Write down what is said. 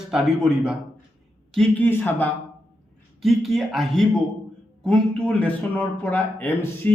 Study কৰিবা, কি কি চাবা, কি কি আহিব, কোনটো লেচনৰ পৰা MC।